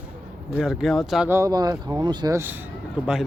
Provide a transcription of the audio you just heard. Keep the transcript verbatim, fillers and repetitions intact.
এই আর কি, আমার চা খাওয়া বা খাওয়ানো শেষ, একটু বাইরে।